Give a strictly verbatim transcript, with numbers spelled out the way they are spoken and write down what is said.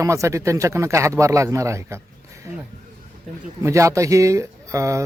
कामासाठी त्यांच्याकडनं काय हातभार लागणार आहे का? नाही, त्यांच्याकडून. म्हणजे आता हे अ,